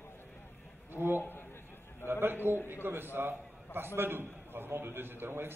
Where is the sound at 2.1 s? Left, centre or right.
Right.